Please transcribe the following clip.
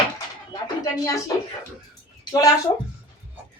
লাঠিটা নিয়ে আসি, চলে আসো।